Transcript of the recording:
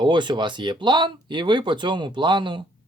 Ось у вас є план, і ви по цьому плану.